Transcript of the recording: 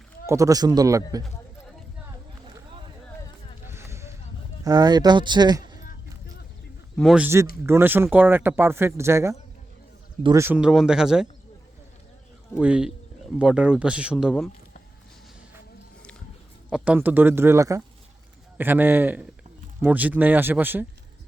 কতটা সুন্দর লাগবে। হ্যাঁ, এটা হচ্ছে মসজিদ ডোনেশন করার একটা পারফেক্ট জায়গা। দূরে সুন্দরবন দেখা যায়, ওই বর্ডার ওই পাশে সুন্দরবন। অত্যন্ত দরিদ্র এলাকা, এখানে মসজিদ নেই আশেপাশে।